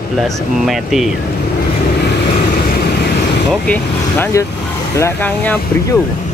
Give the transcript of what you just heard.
Matic. Oke, lanjut. Belakangnya Brio.